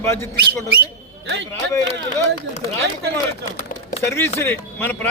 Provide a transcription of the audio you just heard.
బాధ్యత తీసుకుంటుంది. రాబోయే రోజుల్లో రామ్ కుమార్ సర్వీసుని మన.